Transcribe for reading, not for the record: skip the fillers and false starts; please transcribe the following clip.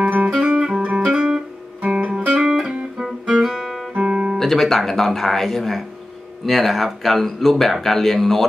แล้วจะไปต่างกันตอนท้ายใช่ไหม เนี่ยแหละครับการรูปแบบการเรียงโน้ต